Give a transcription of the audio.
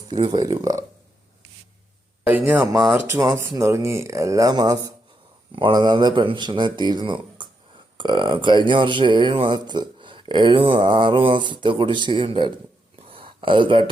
വരിക. കഴിഞ്ഞ മാർച്ച് മാസം തുടങ്ങി എല്ലാ മാസം മുടങ്ങാതെ പെൻഷൻ എത്തിയിരുന്നു. കഴിഞ്ഞ വർഷം 7 മാസത്തെ 6 മാസത്തെ കുടിശ്ശിക ഉണ്ടായിരുന്നു. അത്.